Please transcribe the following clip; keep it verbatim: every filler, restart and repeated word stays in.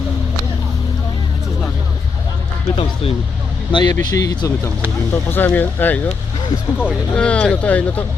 Co z nami? My tam stoimy. Najebie się ich i co my tam zrobimy? To posłuchaj mnie, ej, no. Spokojnie. Nie, no to ej, no to.